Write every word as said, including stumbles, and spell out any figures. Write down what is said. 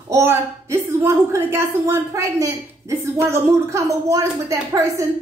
Or this is one who could have got someone pregnant. This is one of the move to come waters with that person.